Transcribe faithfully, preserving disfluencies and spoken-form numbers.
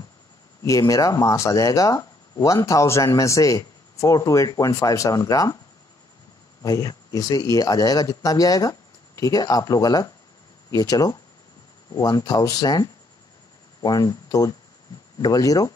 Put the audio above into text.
ये मेरा मास आ जाएगा वन थाउजेंड में से four two eight point five seven gram, भैया इसे ये आ जाएगा जितना भी आएगा, ठीक है। आप लोग अलग, ये चलो one thousand point दो डबल जीरो।